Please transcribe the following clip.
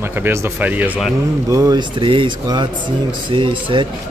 Na cabeça do Farias lá. 1, 2, 3, 4, 5, 6, 7.